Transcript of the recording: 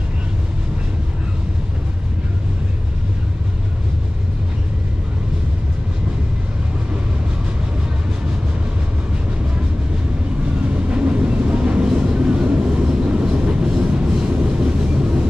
(no speech)